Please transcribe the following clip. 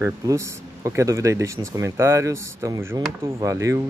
Plus. Qualquer dúvida aí deixe nos comentários. Tamo junto, valeu.